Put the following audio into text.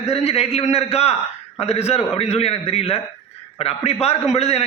தெரிஞ்சு டைட்டில் வின்னருக்கா அந்த ரிசர்வ் அப்படின்னு சொல்லி எனக்கு தெரியல. பட் அப்படி பார்க்கும் பொழுது எனக்கு